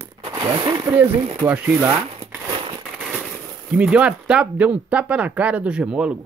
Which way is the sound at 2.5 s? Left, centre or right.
Centre.